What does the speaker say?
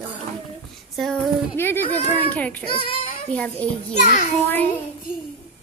So here are the different characters. We have a unicorn.